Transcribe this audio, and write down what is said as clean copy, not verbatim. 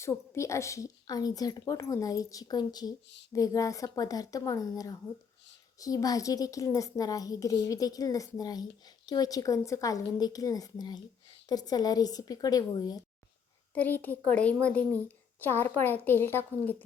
सोपी अशी आणि झटपट होणारी चिकनची वेगळा असा पदार्थ बनवणार आहोत. ही भाजी देखील नसणार आहे, ग्रेव्ही देखील नसणार आहे किंवा चिकनचं कालवण देखील नसणार आहे. तर चला रेसिपीकडे वळूयात. तर इथे कढईमध्ये मी 4 पळ्या तेल टाकून घेतलं.